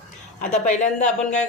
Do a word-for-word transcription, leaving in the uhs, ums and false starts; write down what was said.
आता पहिल्यांदा आपण काय.